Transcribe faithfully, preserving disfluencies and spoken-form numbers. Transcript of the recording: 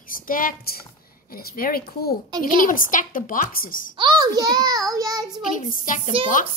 Stacked, and it's very cool. You can And yeah. even stack the boxes. Oh yeah, oh yeah, it's You can even stack the boxes.